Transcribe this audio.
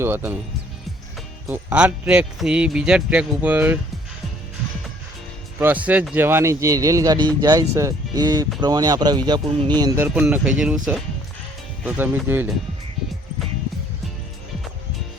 જુઓ તમે, તો આ ટ્રેકથી બીજા ટ્રેક ઉપર પ્રોસેસ જવાની જે રેલગાડી જાય છે એ પ્રમાણે આપણા વિજાપુરની અંદર પણ નખાઈ ગયેલું છે. તો તમે જોઈ લે.